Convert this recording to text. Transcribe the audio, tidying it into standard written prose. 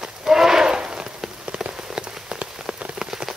(no speech)